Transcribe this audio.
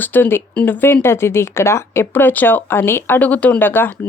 వస్తుంది. నువ్వేంటది ఇక్కడ ఎప్పుడొచ్చావు అని అడుగుతుండగా.